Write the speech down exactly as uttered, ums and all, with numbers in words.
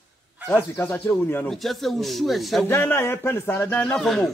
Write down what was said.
Kasi kasa kyerɛ wo nua no. Mekyerɛ sɛ wo shoe ɛhyɛ wo. Ɛdan no a yɛpɛ no saa no, ɛdan na fam o.